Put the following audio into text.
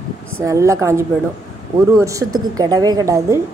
நல்லா காஞ்சி போயிடும். ஒரு வருஷத்துக்கு கெடவே கெடாது.